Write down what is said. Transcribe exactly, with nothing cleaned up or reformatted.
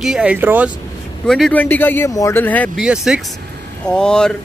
की Altroz twenty twenty का ये मॉडल है, B S six और।